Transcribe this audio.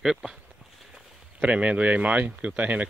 Epa! Tremendo aí a imagem, porque o terreno aqui.